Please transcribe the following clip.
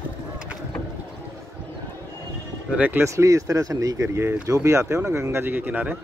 Recklessly इस तरह से नहीं करिए। जो भी आते हो ना गंगा जी के किनारे,